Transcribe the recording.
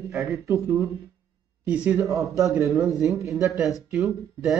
Added to few pieces of the granule zinc in the test tube. Then